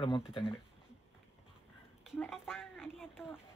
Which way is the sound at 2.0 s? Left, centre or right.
Centre.